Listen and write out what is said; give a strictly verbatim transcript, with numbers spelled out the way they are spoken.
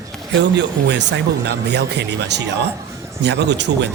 ဟဲဟိုးမြို့အဝင်ဆိုင်းဘုတ်နားမရောက်ခင်လေးမှာရှိတာပါ။ညာဘက်ကိုချိုးဝင်။